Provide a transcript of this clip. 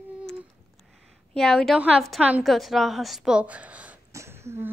Yeah, we don't have time to go to the hospital.